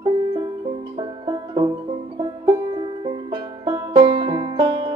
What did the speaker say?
(no speech)